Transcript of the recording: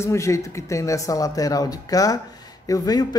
Mesmo jeito que tem nessa lateral de cá, eu venho